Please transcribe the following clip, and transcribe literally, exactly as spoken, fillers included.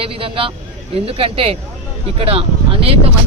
విధంగా, ఎందుకంటే ఇక్కడ అనేక మంది.